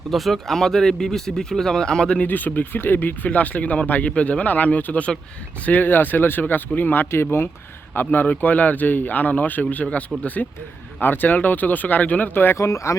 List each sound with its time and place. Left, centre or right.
0.1 s speech: centre
2.2 s a man's voice: left
11.0 s a man's voice: left
12.5 s speech: left